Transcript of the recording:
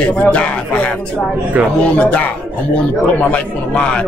To die if I have to. I'm willing to die. I'm willing to put my life on the line.